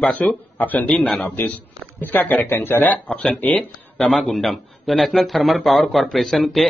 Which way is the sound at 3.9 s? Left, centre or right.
Centre.